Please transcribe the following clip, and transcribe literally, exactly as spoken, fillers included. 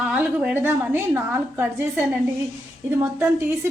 నాలుగు పెడదామని నాలుగు కట్ చేశానండి. ఇది మొత్తం తీసి.